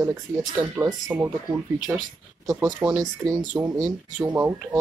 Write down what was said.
Galaxy S10 Plus, some of the cool features. The first one is screen zoom in, zoom out.